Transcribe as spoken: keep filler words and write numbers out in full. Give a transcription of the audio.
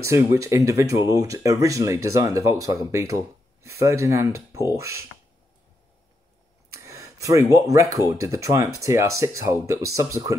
Two, which individual originally designed the Volkswagen Beetle? Ferdinand Porsche. Three, what record did the Triumph T R six hold that was subsequently